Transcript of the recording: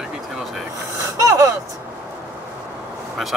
Ik niet helemaal zeker. God! Maar ze